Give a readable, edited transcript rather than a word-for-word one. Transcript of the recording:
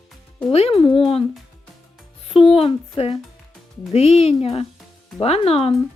Лимон, сонце, диня, банан.